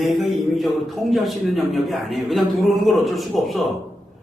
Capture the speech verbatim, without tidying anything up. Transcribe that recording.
내가 임의적으로 통제할 수 있는 영역이 아니에요. 그냥 들어오는 걸 어쩔 수가 없어.